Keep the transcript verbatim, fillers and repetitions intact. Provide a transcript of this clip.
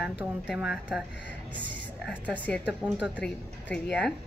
Un tema hasta, hasta cierto punto tri- trivial.